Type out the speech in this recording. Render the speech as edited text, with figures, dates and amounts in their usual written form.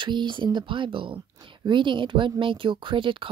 Trees in the Bible. Reading it won't make your credit card.